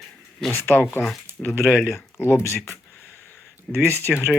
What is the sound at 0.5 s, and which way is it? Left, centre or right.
Speech, left.